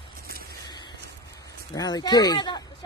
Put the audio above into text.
Valley K.